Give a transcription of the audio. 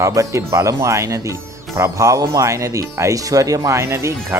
కాబట్టి బలము ఆయనది, ప్రభావము ఆయనది, ఐశ్వర్యము ఆయనది,